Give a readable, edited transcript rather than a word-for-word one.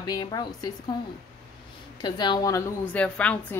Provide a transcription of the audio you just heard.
Being broke, 6 of coins. Because they don't want to lose their fountain.